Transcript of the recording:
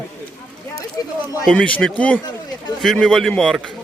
Помічнику фірмі Валімарк.